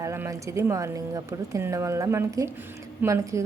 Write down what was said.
చాలా మంచిది. మార్నింగ్ అప్పుడు తినడం వల్ల మనకి.